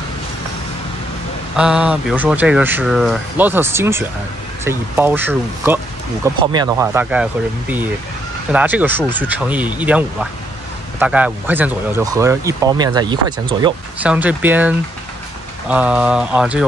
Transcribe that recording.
啊，比如说这个是 Lotus 精选，这一包是五个，五个泡面的话，大概合人民币，就拿这个数去乘以1.5吧，大概5块钱左右，就合一包面在1块钱左右。像这边，这。